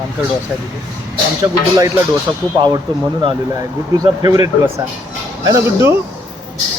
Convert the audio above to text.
मानकर डोसा आहे तिथे. आमच्या गुड्डूला इथला डोसा खूप आवडतो म्हणून आलेला आहे. गुड्डूचा फेवरेट डोसा आहे ना गुड्डू?